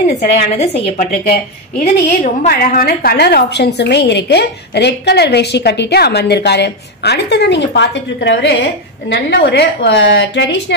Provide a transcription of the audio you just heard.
இந்த சிலையானது செய்யப்பட்டிருக்கு. இதுலயே ரொம்ப அழகான கலர் ஆப்ஷன்ஸுமே இருக்கு. ரெட் கலர் வேஷ்டி கட்டிட்டு அமர்ந்திருக்காரு. அடுத்ததான் நீங்க பாத்துட்டு இருக்கிறவரு நல்ல ஒரு ட்ரெடிஷ்னல்.